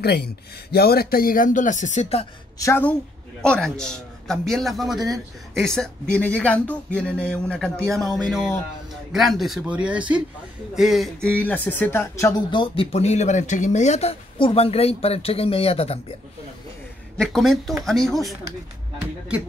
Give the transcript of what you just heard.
Grain. Y ahora está llegando la CZ Shadow Orange. También las vamos a tener. Esa viene llegando, vienen en una cantidad más o menos grande, se podría decir. Y la CZ Shadow 2 disponible para entrega inmediata. Urban Grain para entrega inmediata también. Les comento, amigos, que